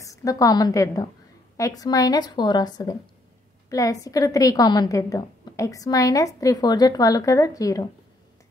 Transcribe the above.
Common తీద్దాం, X minus 4 వస్తుంది. Plus ఇక్కడ 3 కామన్ తీద్దాం, ఎక్స్ మైనస్ 3 4 జా 12 కదా, 0.